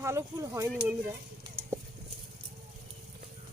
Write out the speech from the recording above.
ভালো ফুল হয়নি বন্ধুরা।